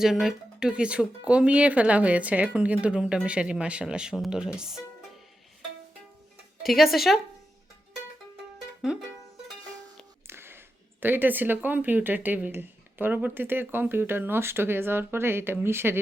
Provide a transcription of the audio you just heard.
জন্য একটু কিছু কমিয়ে ফেলা হয়েছে। এখন কিন্তু রুমটা মিশারি মাশাআল্লাহ সুন্দর হয়েছে। ঠিক আছে সব? তো এটা ছিল কম্পিউটার টেবিল। পরবর্তীতে কম্পিউটার নষ্ট হয়ে যাওয়ার পরে এটা মিশারি।